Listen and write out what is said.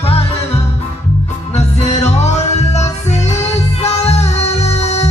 Palma nacieron los Isabeles.